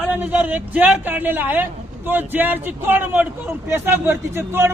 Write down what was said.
जर एक GR काढलेला आहे, तो GRची तोडमोड करून पेसाक भरतीचे तोड.